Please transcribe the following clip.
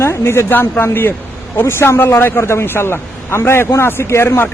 নিজের জান প্রাণ দিয়ে অবশ্যই আমরা লড়াই করে যাবো ইনশাল্লাহ। আমরা এখন আছি কেয়ারের মার্কেট।